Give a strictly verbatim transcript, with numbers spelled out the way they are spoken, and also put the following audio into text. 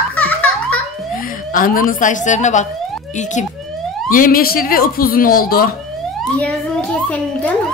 Anda'nın saçlarına bak. İlkim. Yemyeşil ve upuzun oldu. Birazını keselim değil mi?